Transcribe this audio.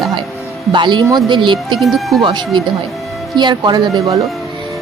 হয়। বালির মধ্যে লেপতে কিন্তু খুব অসুবিধা হয়, কি আর করা যাবে বলো।